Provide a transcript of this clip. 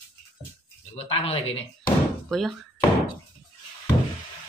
这个大方才给你。不用。